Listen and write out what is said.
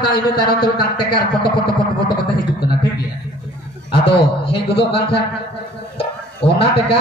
ᱤᱱᱟᱹ ᱛᱟᱭᱱᱚᱢ ᱛᱮ ᱢᱤᱫᱴᱟᱝ ᱴᱮᱠᱟᱨ photo photo photo photo ᱠᱟᱛᱮ ᱦᱤᱡᱩᱜ ᱠᱟᱱᱟ, ᱴᱷᱤᱠ ᱜᱮᱭᱟ᱾ ᱟᱫᱚ ᱦᱮᱡ ᱜᱚᱫᱚᱜ ᱠᱟᱱ ᱠᱷᱟᱱ ᱚᱱᱟ ᱴᱮᱠᱟᱨ।